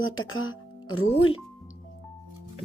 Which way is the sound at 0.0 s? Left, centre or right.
Left.